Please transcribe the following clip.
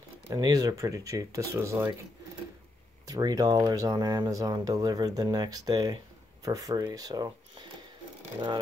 And these are pretty cheap. This was like $3 on Amazon, delivered the next day for free, so not